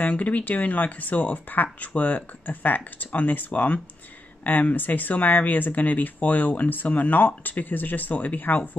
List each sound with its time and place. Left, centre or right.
0.0 s speech: left